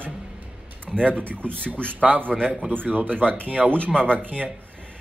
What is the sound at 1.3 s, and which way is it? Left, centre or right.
Speech, right.